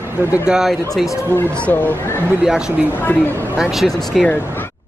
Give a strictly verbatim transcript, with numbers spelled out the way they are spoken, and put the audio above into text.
the, the guy to taste food, so I'm really actually pretty anxious and scared.